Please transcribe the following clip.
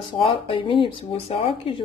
صغار اي ميني بسبوسه كيجيو.